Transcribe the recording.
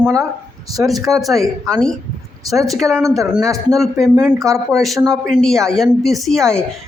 तुम्हाला सर्च करायचं आहे आणि सर्च केल्यानंतर National Payment Corporation of India, NPCI.